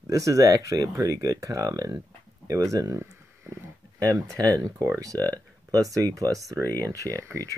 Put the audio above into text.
This is actually a pretty good common. It was in M10 core set. +3/+3 enchant creature.